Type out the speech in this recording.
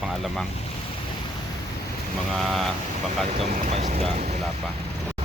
Pang-alamang. Mga bangka dito, mga paisda, wala pa.